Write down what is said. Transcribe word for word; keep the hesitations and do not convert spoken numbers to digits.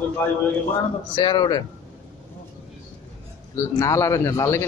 Chair ওঠেন না, লারেন লাল।